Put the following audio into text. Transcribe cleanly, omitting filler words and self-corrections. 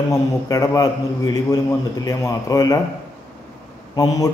മമ്മൂക്കയുടെ ഭാഗത്തുനിന്നൊരു വിളി പോലും വന്നിട്ടില്ല. മാത്രമല്ല, മമ്മൂട്ടി.